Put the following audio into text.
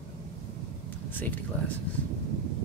Safety glasses.